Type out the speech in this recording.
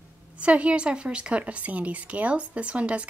So here's our first coat of Sandy Scales. This one does